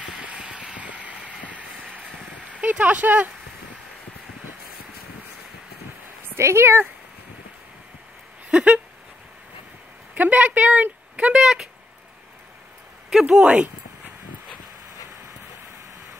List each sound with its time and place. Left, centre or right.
0.2 s vehicle: right
0.7 s vehicle: right
2.6 s speech: right
6.3 s speech: right
8.5 s a sound: centre
10.1 s speech: right
11.3 s speech: centre
13.1 s speech: centre